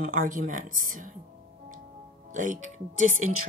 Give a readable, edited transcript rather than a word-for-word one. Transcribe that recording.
Arguments, like disinterest.